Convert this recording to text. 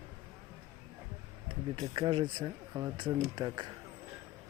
Тобі так кажеться, але це не так.